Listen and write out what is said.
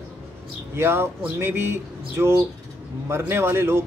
या उनमें भी जो मरने वाले लोग।